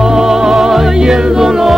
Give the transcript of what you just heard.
Ay, el dolor.